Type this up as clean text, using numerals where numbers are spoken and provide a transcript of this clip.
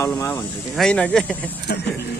भन्छु कि। होइन के।